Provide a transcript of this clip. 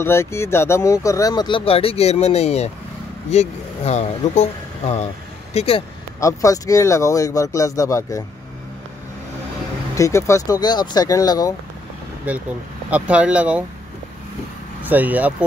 रहा है कि ये ज़्यादा मूव कर रहा है, मतलब गाड़ी गियर में नहीं है ये। हाँ रुको, हाँ ठीक है। अब फर्स्ट गियर लगाओ एक बार क्लच दबा के, ठीक है, फर्स्ट हो गया। अब सेकंड लगाओ, बिल्कुल। अब थर्ड लगाओ, सही है। अब।